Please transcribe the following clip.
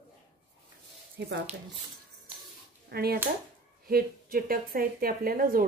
हे पहा फ्रेंड्स, आणि आता हे जे टक्स आहेत ते आपल्याला जोड.